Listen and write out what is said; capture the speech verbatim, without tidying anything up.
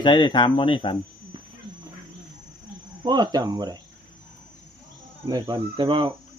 ใช้ได้ถามบ่ในฝัน บ่จำบ่ได้ ในฝันแต่ว่า